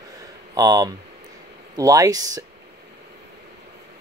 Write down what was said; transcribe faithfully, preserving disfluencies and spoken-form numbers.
Um, lice.